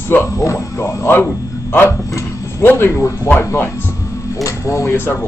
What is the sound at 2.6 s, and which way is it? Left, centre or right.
Speech, left.